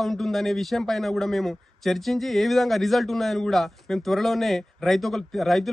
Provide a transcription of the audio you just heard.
ఉంటుందనే విషయం పైన కూడా మేము చర్చించి ఏ విధంగా రిజల్ట్ ఉన్నాయని కూడా మేము త్వరలోనే రైతుల.